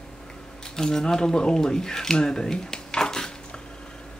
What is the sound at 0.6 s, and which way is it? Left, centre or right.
Speech, centre.